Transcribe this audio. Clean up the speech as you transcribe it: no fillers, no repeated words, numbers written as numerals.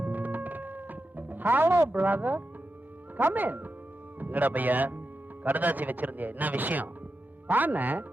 Hello brother, come in. என்னடா பையன் கடுதாசி வச்சிருந்தியா, என்ன விஷயம்? பான.